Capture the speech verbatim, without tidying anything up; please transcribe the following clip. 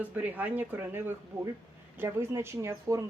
Зберігання кореневих бульб для визначення форм.